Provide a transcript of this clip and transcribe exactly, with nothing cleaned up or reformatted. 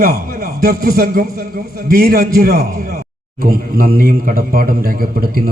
ദഫ് സംഘം ബീരാഞ്ചിറ. നന്ദിയും കടപ്പാടും രേഖപ്പെടുത്തി.